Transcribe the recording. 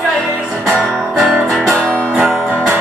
Is.